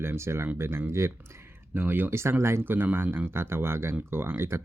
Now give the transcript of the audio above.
Silang binanggit. No, yung isang line ko naman ang tatawagan ko, ang.